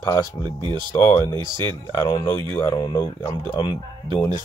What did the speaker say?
Possibly be a star in their city. I don't know you. I don't know. I'm doing this.